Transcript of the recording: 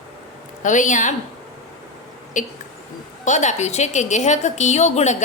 હવે અહીંયા એક પદ આપ્યું છે કે ગેહક કિયો ગુણ.